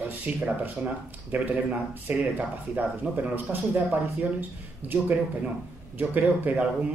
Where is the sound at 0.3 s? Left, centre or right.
Centre.